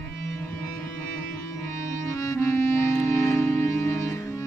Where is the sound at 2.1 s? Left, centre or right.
Left.